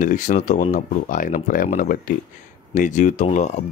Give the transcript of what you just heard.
నిరీక్షణతో ఉన్నప్పుడు ఆయన ప్రేమను బట్టి నీ జీవితంలో.